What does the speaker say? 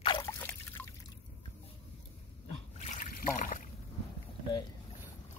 បាទដេក។